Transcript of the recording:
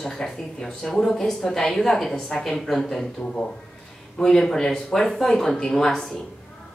Ejercicios. Seguro que esto te ayuda a que te saquen pronto el tubo. Muy bien por el esfuerzo y continúa así.